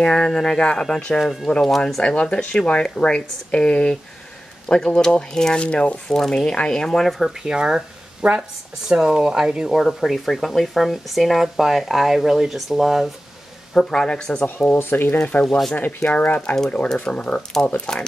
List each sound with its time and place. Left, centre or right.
0.0 s speech: centre
1.2 s speech: centre
1.5 s speech: centre
7.4 s speech: centre
9.8 s speech: centre
13.7 s speech: centre
14.7 s speech: left
15.1 s speech: left
15.4 s speech: centre
16.0 s speech: left